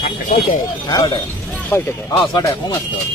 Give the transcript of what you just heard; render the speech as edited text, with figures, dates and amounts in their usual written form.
6 টাকা। 6 টাকা। 6 টাকা। হ্যাঁ, 6 টাকা কম আসতে হবে।